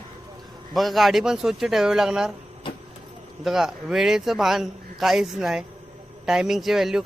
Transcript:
बघा, गाडी पण स्वच्छ ठेवावी लागणार. बघा, वेळेचं भान काहीच नाही, टायमिंगची व्हॅल्यू.